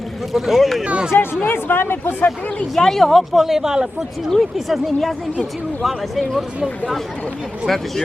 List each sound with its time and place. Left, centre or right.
0.3 s speech: centre
0.9 s speech: right
1.1 s speech: left
2.7 s speech: centre
7.7 s speech: centre